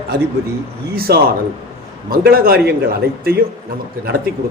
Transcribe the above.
அதிபதி ஈசானன். மங்கள காரியங்கள் அனைத்தையும் நமக்கு நடத்தி.